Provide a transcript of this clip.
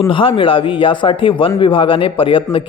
पुन्हा मिळावी यासाठी वन विभागाने प्रयत्न.